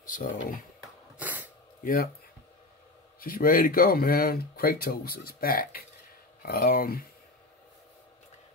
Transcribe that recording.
So, yeah. She's ready to go, man. Kratos is back.